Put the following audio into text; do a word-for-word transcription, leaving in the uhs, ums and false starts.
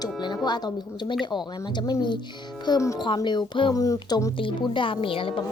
จบเลยนะ เพราะอาตอบีผมจะไม่ได้ออกไง มันจะไม่มีเพิ่มความเร็วเพิ่มโจมตี boost damage อะไรประมาณ